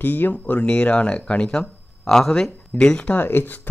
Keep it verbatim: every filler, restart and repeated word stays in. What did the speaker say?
டீயும் ஒரு நேரான கணிகம். ஆகவே டெல்டா ஹெச்.